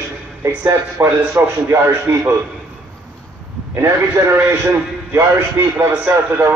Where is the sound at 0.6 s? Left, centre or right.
Right.